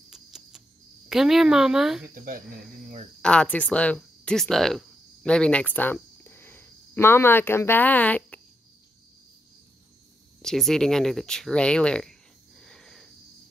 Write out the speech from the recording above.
Come here, Mama. I hit the button and it didn't work. Ah, too slow. Too slow. Maybe next time. Mama, come back. She's eating under the trailer.